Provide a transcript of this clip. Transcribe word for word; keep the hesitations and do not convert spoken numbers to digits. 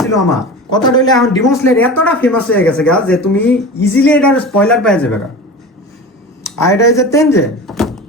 ছিল আমার কথাটা হইলে, এখন ডিমন স্লেয়ার এতটা ফেমাস হয়ে গেছে গা যে তুমি ইজিলি এটার স্পয়লার পেয়ে যাবে গা। আর এটা হচ্ছে তেনজে।